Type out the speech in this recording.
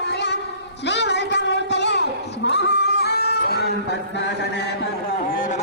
శ్రీవల్కమూర్తయే స్వాహా. పద్మాసనే.